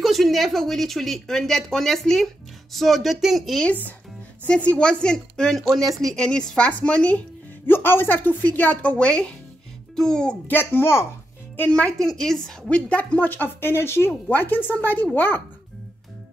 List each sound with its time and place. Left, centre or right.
0.0 s speech: centre
4.5 s a woman's voice: centre
6.1 s a woman's voice: centre
7.6 s a woman's voice: left; by 10.3 s centre
10.5 s speech: left
11.7 s a woman's voice: centre
12.6 s speech: left
14.3 s speech: left